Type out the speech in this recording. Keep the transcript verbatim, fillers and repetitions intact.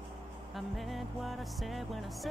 I meant what I said when I said.